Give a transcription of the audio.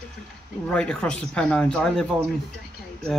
Right across the Pennines. I live on